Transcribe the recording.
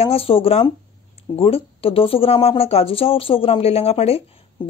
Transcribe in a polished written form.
लेंगे 100 ग्राम गुड़। तो 200 ग्राम अपना काजू चा और 100 ग्राम ले लेंगे पड़े।